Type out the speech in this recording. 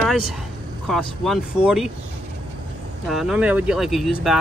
Guys, costs $140. Normally I would get like a used battery.